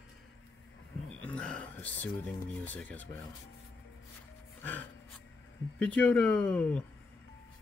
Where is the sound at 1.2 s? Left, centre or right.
Centre.